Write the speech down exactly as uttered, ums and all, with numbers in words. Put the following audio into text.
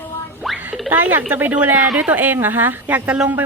ต้าอยากจะไปดูแลด้วยตัวเองเหรอคะ อยากจะลงไป